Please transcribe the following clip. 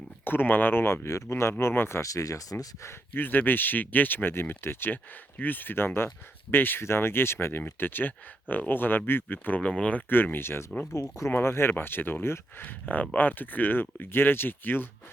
Kurumalar olabiliyor. Bunlar normal karşılayacaksınız. %5'i geçmediği müddetçe, 100 fidanda 5 fidanı geçmediği müddetçe o kadar büyük bir problem olarak görmeyeceğiz bunu. Bu kurumalar her bahçede oluyor. Artık gelecek yıl